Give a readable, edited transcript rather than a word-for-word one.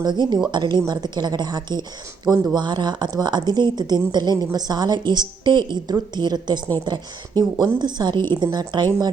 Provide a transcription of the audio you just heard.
ಹೋಗಿ ನೀವು ಅರಳಿ ಮರದ ಕೆಳಗಡೆ ಹಾಕಿ. ಒಂದು ವಾರ ಅಥವಾ 15 ದಿನದಲ್ಲೇ ನಿಮ್ಮ ಸಾಲ ಎಷ್ಟೇ ಇದ್ದರೂ ತೀರುತ್ತೆ ಸ್ನೇಹಿತರೆ. ನೀವು ಒಂದು ಸಾರಿ ಇದನ್ನು ಟ್ರೈ ಮಾಡಿ.